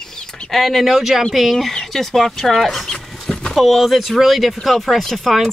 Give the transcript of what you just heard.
And a no jumping, just walk trot poles. It's really difficult for us to find